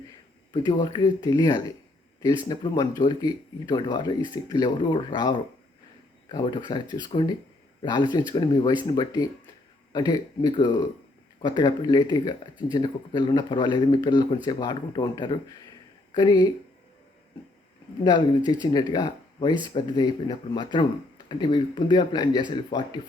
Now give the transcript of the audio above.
ప్రతి ఒక్కరికి తెలియాలి. తెలిసినప్పుడు మన జోలికి ఇటువంటి వారు, ఈ శక్తులు ఎవరు రారు. కాబట్టి ఒకసారి చూసుకోండి, ఆలోచించుకొని మీ వయసుని బట్టి, అంటే మీకు కొత్తగా పెళ్ళి అయితే ఇక చిన్న చిన్న కుక్క పిల్లలు ఉన్నా పర్వాలేదు, మీ పిల్లలు కొంచెంసేపు ఆడుకుంటూ ఉంటారు. కానీ నాలుగు చర్చించినట్టుగా వయసు పెద్దది అయిపోయినప్పుడు మాత్రం, అంటే మీరు ముందుగా ప్లాన్ చేయాలి. 40.